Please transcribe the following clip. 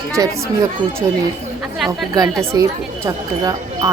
Steps మీద కూర్చొని ఒక గంట సేపు చక్కగా.